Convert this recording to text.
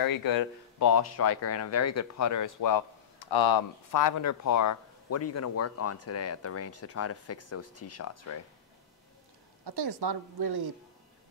Very good ball striker and a very good putter as well. 5 under par. What are you going to work on today at the range to try to fix those tee shots, Ray? I think it's not really.